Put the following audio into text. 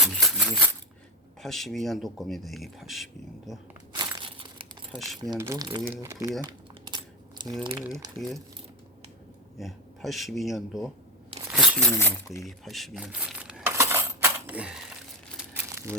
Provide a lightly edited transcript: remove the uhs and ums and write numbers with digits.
이게 82년도 겁니다. 이게 82년도. 82년도 여기 VL 여기 VL. 예, 82년도, 82년도 거 이게 82년. 예.